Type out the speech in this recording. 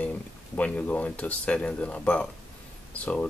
When you go into settings and about. So.